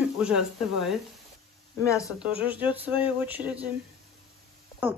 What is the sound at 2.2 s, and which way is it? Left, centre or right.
Speech, centre.